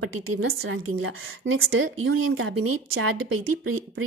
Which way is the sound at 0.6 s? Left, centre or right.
Right.